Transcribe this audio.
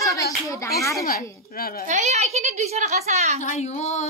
ডাঙৰ। এই এইখিনি 200 টকা চা। আইঅ।